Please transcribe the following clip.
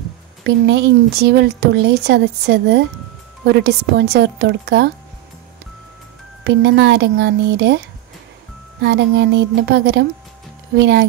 പിന്നെ ഇഞ്ചി വെളുത്തുള്ളി ചതച്ചത് 1 ടീസ്പൂൺ ചേർത്ത് കൊടുക്കുക. പിന്നെ നാരങ്ങാനീര്, നാരങ്ങാനീരിന് പകരം വിനാഗിരി.